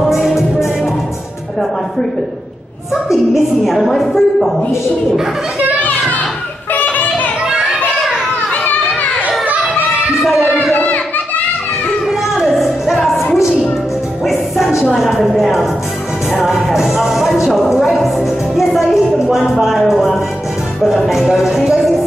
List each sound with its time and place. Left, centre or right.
0.0 s music: centre
2.9 s a woman's voice: centre
5.8 s children playing: left
6.7 s a sound: left
7.4 s children playing: centre
10.5 s a sound: left
12.1 s music: centre
14.2 s music: centre
15.0 s a sound: centre
16.3 s music: centre